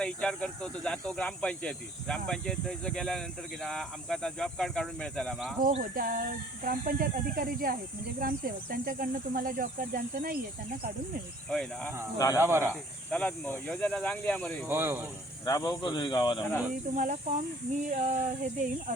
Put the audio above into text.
विचार करतो तो जातो ग्रामपंचायतीत. ग्रामपंचायत थंयसर गेल्यानंतर की ना आमका आता जॉब कार्ड काढून मेळटला मा? हो, त्या ग्रामपंचायत अधिकारी जे आहेत, म्हणजे ग्रामसेवक, त्यांच्याकडनं तुम्हाला जॉब कार्ड ज्यांचं नाही आहे त्यांना काढून मिळेल. होय ना? चला बरा. चलात मग, योजना चांगली आहे मरे. होय होय. राबवू का गावात? आणि तुम्हाला फॉर्म मी हे देईन.